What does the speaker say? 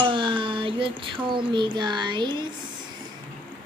You told me, guys.